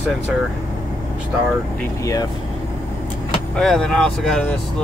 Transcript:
Sensor, start, DPF. Oh yeah, then I also got this